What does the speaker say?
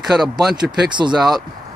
Cut a bunch of pixels out.